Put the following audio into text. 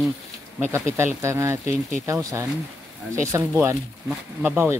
May kapital ka nga 20,000 sa isang buwan, mabawi.